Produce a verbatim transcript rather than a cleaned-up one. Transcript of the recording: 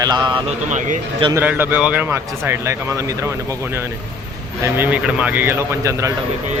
याला आलो होतो मागे, जनरल डबे वगैरे मागच्या साईडला आहे का, माझा मित्र म्हणे बघून ये म्हणे. आणि मी मी इकडे मागे गेलो, पण जनरल डबे काही.